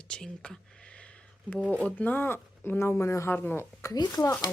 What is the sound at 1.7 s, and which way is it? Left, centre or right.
Speech, left.